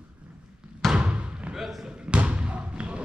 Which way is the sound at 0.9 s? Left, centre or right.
Right.